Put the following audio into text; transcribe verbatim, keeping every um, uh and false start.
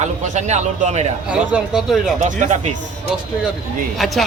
আলু কষান নিয়ে আলুর দম এটা। আলুর দাম কত এটা? দশ টাকা পিস। দশ টাকা পিস। জি। আচ্ছা।